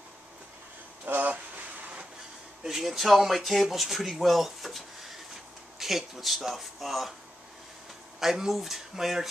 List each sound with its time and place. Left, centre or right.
1.0 s a sound: right
2.6 s speech: centre
8.2 s speech: centre